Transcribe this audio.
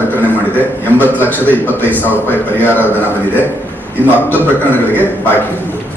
ವಿತರಣೆ ಮಾಡಿದೆ. 80,25,000 ರೂಪಾಯಿ ಪರಿಹಾರ ಧನ ಬಂದಿದೆ. ಇನ್ನು 10 ಪ್ರಕರಣಗಳಿಗೆ ಬಾಕಿ ಇದೆ.